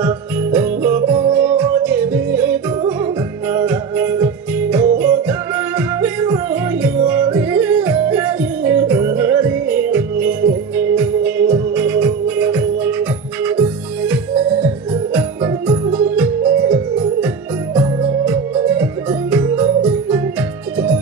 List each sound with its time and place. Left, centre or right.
0.0 s jingle bell: centre
5.8 s music: centre
15.1 s organ: centre
17.7 s music: centre